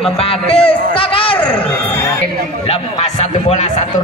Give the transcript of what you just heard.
Membagi Sakar. Lepas satu bola satu.